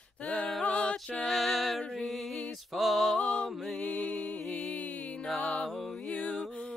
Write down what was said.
There are cherries for me. Now you.